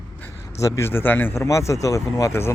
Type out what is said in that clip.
За більш детальну інформацію телефонувати за